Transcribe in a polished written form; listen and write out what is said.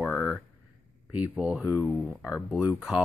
People who are blue collar.